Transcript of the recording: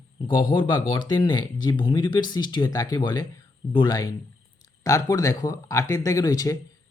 গহ্বর বা গর্তের ন্যায় যে ভূমিরূপের সৃষ্টি হয় তাকে বলে ডোলাইন। তারপর দেখো 8-এর দাগে রয়েছে।